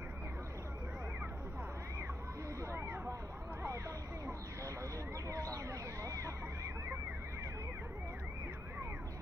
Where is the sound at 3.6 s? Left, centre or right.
Right.